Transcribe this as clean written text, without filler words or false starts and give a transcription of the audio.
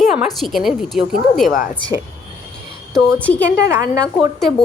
আমার চিকেনের ভিডিও কিন্তু দেওয়া আছে। তো চিকেনটা রান্না করতে।